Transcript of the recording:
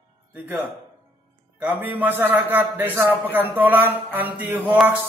3. Kami masyarakat Desa Pekantolan anti hoaks